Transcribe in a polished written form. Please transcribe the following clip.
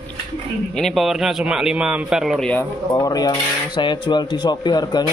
Ini powernya cuma 5 ampere lur ya. Power yang saya jual di Shopee harganya